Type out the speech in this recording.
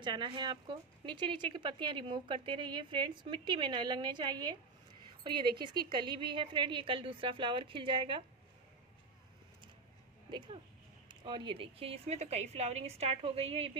बचाना है आपको। नीचे नीचे की पत्तियां रिमूव करते रहिए फ्रेंड्स, मिट्टी में नहीं लगने चाहिए। और ये देखिए इसकी कली भी है फ्रेंड, ये कल दूसरा फ्लावर खिल जाएगा, देखा। और ये देखिए इसमें तो कई फ्लावरिंग स्टार्ट हो गई है, ये भी।